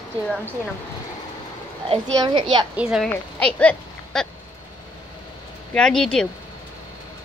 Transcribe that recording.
Dude, I'm seeing him. Is he over here? Yep, he's over here. Hey, look, look. You're on YouTube.